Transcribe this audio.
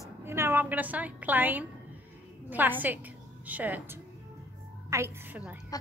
You know what I'm going to say? Plain, classic shirt. Eighth for me.